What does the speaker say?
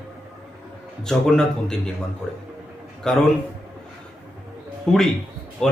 জগন্নাথ মন্দির নির্মাণ করে। কারণ পুরী।